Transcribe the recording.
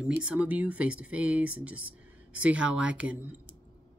Meet some of you face to face and just see how I can